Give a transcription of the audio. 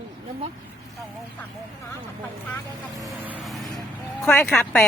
2 โมง 3 โมงนะ ไปช้าได้กัน ค่อยขับไป